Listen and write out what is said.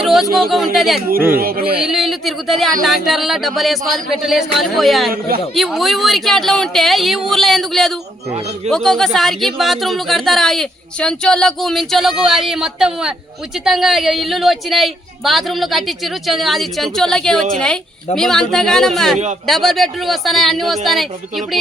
రోజుకు ఒక ఉంటది అది. ఇల్లు ఇల్లు తిరుగుతది. ఆ ట్రాక్టర్లో డబ్బలు వేసుకోవాలి, పెట్టెలు వేసుకోవాలి, పోయాలి. ఈ ఊరి ఊరికి అట్లా ఉంటే ఈ ఊర్లో ఎందుకు లేదు? ఒక్కొక్కసారికి బాత్రూమ్లు కడతారు. అవి చెంచోళ్ళకు మించోళ్ళకు అవి మొత్తం ఉచితంగా ఇల్లులు వచ్చినాయి, బాత్రూమ్లు కట్టించారు. అది చెంచోళ్ళకే వచ్చినాయి. మేము అంతగానో డబల్ బెడ్లు వస్తున్నాయి, అన్ని వస్తున్నాయి. ఇప్పుడు.